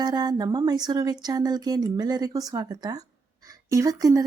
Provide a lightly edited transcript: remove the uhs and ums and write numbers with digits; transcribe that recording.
ನಮ್ಮ ಮೈಸೂರು ವೆಜ್ ಚಾನಲ್ಗೆ ನಿಮ್ಮೆಲ್ಲರಿಗೂ ಸ್ವಾಗತ. ಇವತ್ತಿನ